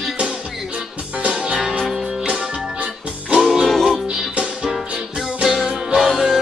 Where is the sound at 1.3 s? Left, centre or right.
Centre.